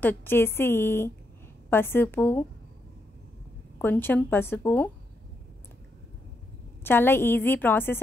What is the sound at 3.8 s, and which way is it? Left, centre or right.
A woman's voice, centre.